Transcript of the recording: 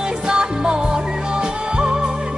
Gian bỏ lối.